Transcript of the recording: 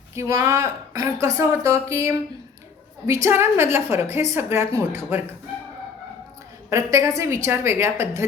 किंवा कसं होतं की विचारांमधला फरक हे सगळ्यात मोठं बरं का. प्रत्येकाचे विचार वेगळ्या पद्धती.